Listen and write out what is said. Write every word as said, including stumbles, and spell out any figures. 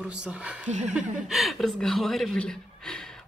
Разговаривали.